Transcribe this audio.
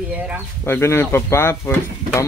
Ahí viene mi papá, pues vamos.